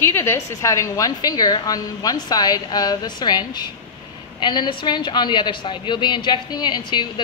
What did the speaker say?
Key to this is having one finger on one side of the syringe and then the syringe on the other side. You'll be injecting it into the